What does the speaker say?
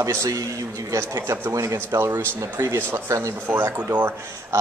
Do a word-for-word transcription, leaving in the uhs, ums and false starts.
Obviously, you, you guys picked up the win against Belarus in the previous friendly before Ecuador.